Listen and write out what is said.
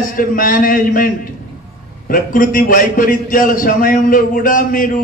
Management, ప్రకృతి వైపరీత్యాల సమయంలో కూడా మీరు.